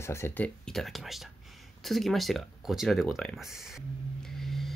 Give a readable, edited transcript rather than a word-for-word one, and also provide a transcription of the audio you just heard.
させていただきました。続きましてがこちらでございます。